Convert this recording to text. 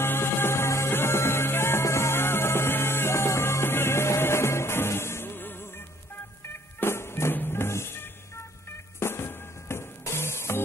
(no speech)